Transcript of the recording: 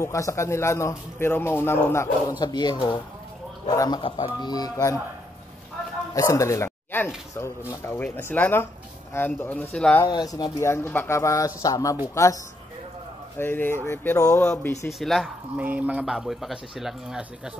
Bukas sa kanila, no? Pero mauna muna ako doon sa biyeho para makapag-ikan. Ay, sandali lang. Yan. So, nakauwi na sila, no? Andoon na sila. Sinabihan ko baka sasama bukas. Eh, pero busy sila. May mga baboy pa kasi silang yung asikaso.